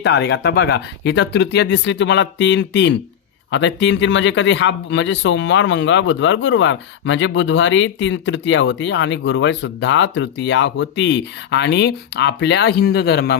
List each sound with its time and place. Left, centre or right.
0.0 s speech: left